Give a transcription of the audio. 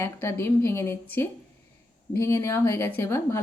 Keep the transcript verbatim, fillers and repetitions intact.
একটা ডিম ভেঙে নিচ্ছি। ভেঙে নেওয়া হয়ে গেছে। এবার ভালো।